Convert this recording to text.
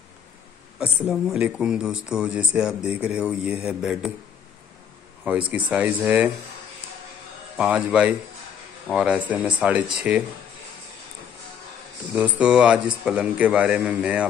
अस्सलाम वालेकुम दोस्तों, जैसे आप देख रहे हो ये है बेड और इसकी साइज़ है 5 बाई और ऐसे में 6.5। तो दोस्तों आज इस पलंग के बारे में मैं।